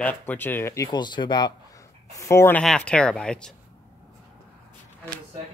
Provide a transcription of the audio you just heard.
Which equals to about 4.5 terabytes.